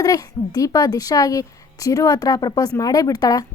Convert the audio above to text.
ಆದರೆ ದೀಪ ದಿಶಾ ಆಗಿ ಚಿರು ಹತ್ರ ಪ್ರಪೋಸ್ ಮಾಡೇ ಬಿಡ್ತಾಳೆ.